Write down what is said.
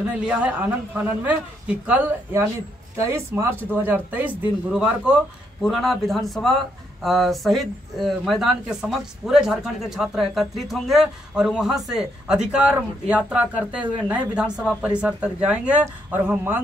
निर्णय लिया है आनन फानन में कि कल यानी 23 मार्च 2023 दिन गुरुवार को पुराना विधानसभा शहीद मैदान के समक्ष पूरे झारखंड के छात्र एकत्रित होंगे और वहां से अधिकार यात्रा करते हुए नए विधानसभा परिसर तक जाएंगे और हम मांग।